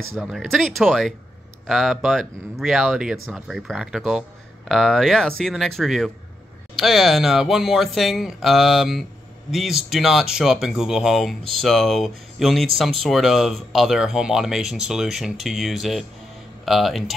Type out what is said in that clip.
On there. It's a neat toy, but in reality, it's not very practical. Yeah, I'll see you in the next review. Oh yeah, and one more thing. These do not show up in Google Home, so you'll need some sort of other home automation solution to use it. In